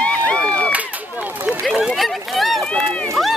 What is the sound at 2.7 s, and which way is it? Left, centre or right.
Run, centre.